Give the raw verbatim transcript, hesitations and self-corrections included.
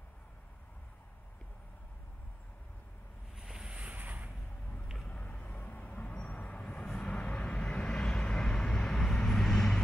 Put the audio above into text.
(no speech)